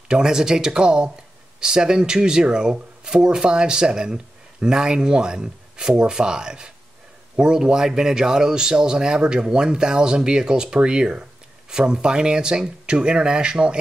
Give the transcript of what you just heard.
Don't hesitate to call 720-457-9145. Worldwide Vintage Autos sells an average of 1,000 vehicles per year, from financing to international.